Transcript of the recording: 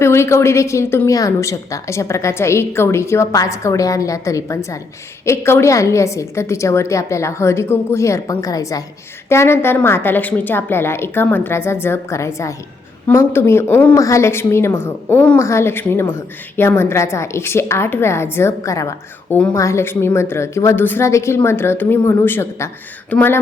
पिवळी कवडी देखील तुम्ही आणू शकता. अशा प्रकारच्या एक कवडी किंवा 5 कवड्या आणल्या तरी पण चालेल. एक कवडी आणली असेल तर तिच्यावरती आपल्याला हळदी कुंकू हे अर्पण करायचं आहे. त्यानंतर माता लक्ष्मीच्या आपल्याला एका मंत्राचा जप करायचा आहे. मग तुम्ही ओम महालक्ष्मी नमः, ओम महालक्ष्मी नमः या मंत्राचा 108 वेळा जप करावा. ओम महालक्ष्मी मंत्र किंवा दुसरा देखील मंत्र तुम्ही म्हणू शकता. तुम्हाला.